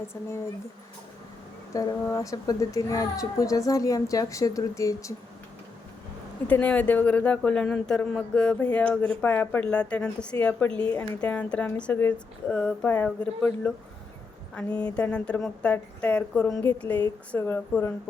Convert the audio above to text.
नैवेद्य. तर अशा पद्धतीने आजची पूजा झाली आमच्या अक्षय तृतीयेची. इथे नैवेद्य वगैरे दाखवल्यानंतर मग भैया वगैरे पाया पडला, त्यानंतर सिया पडली आणि त्यानंतर आम्ही सगळेच पाया वगैरे पडलो आणि त्यानंतर मग ताट तयार करून घेतलं एक सगळं पुरणपोळी.